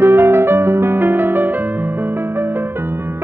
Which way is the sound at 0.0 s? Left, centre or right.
Right.